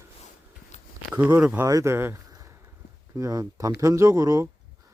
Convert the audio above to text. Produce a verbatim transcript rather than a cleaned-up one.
그거를 봐야 돼. 그냥 단편적으로.